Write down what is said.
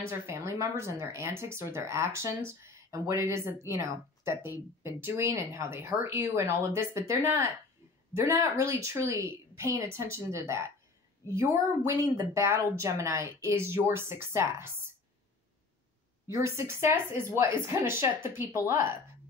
Or family members and their antics or their actions and what it is that, you know, that they've been doing and how they hurt you and all of this, but they're not really truly paying attention to that. You're winning the battle, Gemini, is your success. Your success is what is going to shut the people up.